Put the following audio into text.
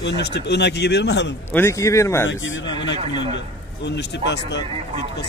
13 deb 12 ga bermadim. 12 ga bermadingiz. 12 ga bermadim, 12 millionga. 13 tepasida yutib.